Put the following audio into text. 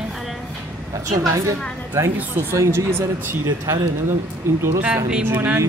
آره. بچه‌ها رنگ سسا اینجا یه ذره تیره تره، نمی‌دونم این درسته قهوه‌ای.